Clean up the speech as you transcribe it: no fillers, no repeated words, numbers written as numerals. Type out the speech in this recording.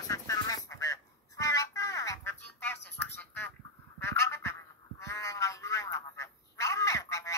しておりますので、その枠のような土地に対してそして追いかけてる人間がいるようなので、何のお金。